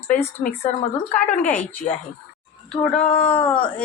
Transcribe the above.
Paste मिक्सरमधून काढून घ्यायची आहे. थोडं.